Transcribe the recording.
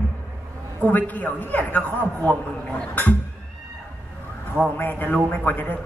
กูไปเกี่ยวเหี้ยอะไรกับครอบครัวมึงเนี่ย พ่อแม่จะรู้ไหมกว่าจะได้